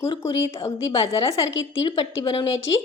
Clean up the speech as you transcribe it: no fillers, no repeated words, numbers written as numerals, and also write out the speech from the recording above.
कुरकुरीत अगदी बाजारासारखी तीळपट्टी बनवण्याची.